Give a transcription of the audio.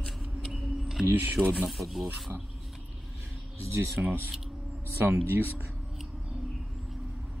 Еще одна подложка. Здесь у нас сам диск.